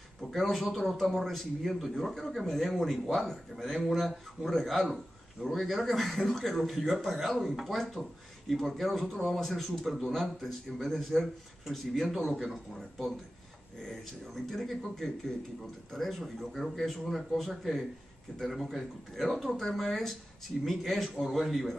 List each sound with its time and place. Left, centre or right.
0.2 s a man's voice: centre
13.8 s a man's voice: centre